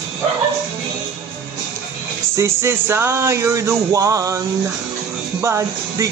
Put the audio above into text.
She says you're the one, but.